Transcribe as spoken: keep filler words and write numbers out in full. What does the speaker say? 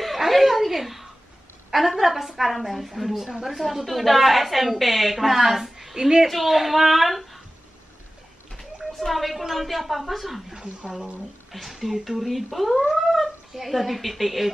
Ayo bikin. Anak berapa sekarang, Mbak Elsa? Baru satu. Baru satu tuh, Udah S M P kelas. Nah, ini cuman suamiku nanti apa-apa suamiku kalau S D itu ribet. Ya, iya. Tapi P T A.